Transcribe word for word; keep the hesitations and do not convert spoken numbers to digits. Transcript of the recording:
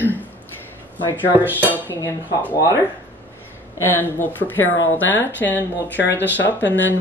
My jar is soaking in hot water, and we'll prepare all that, and we'll jar this up, and then